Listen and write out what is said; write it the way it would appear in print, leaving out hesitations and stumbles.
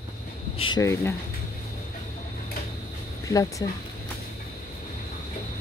Şöyle. Platte.